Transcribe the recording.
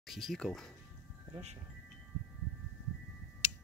Хихикал. Хорошо.